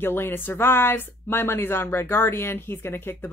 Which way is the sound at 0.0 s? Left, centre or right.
Left.